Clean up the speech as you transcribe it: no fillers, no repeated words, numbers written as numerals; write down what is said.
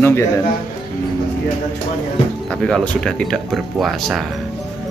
Minum ya, Dan. Tapi kalau sudah tidak berpuasa.